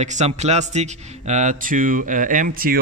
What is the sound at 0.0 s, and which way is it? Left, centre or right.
Speech, centre.